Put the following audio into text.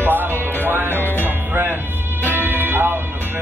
Bottle of wine with some friends out in the